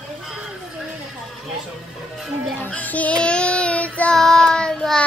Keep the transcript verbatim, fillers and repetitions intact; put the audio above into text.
The hills on.